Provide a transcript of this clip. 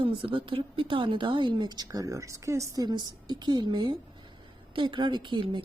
Tığımızı batırıp bir tane daha ilmek çıkarıyoruz. Kestiğimiz iki ilmeği tekrar iki ilmek.